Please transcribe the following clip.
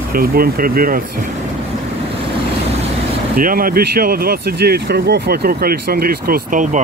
Сейчас будем пробираться. Яна обещала 29 кругов вокруг Александрийского столба.